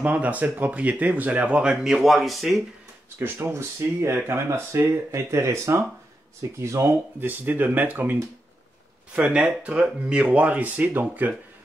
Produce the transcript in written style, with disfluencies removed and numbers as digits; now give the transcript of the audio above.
Dans cette propriété, vous allez avoir un miroir ici. Ce que je trouve aussi quand même assez intéressant, c'est qu'ils ont décidé de mettre comme une fenêtre miroir ici. Donc,